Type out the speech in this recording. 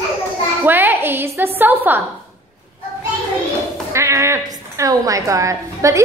Where is the sofa? Oh my God. But